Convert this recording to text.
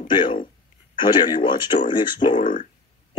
Bill. How dare you watch Dora the Explorer?